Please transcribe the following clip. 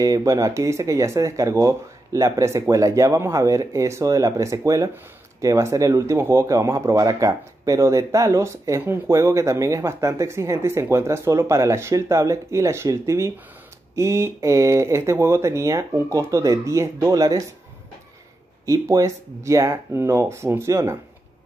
Bueno, aquí dice que ya se descargó la presecuela. Ya vamos a ver eso de la presecuela, que va a ser el último juego que vamos a probar acá. Pero The Talos es un juego que también es bastante exigente y se encuentra solo para la Shield Tablet y la Shield TV. Y este juego tenía un costo de $10 y pues ya no funciona.